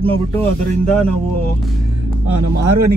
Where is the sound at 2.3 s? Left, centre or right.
Right.